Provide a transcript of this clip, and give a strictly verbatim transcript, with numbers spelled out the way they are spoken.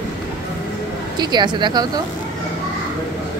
কি কি আছে দেখাও তো।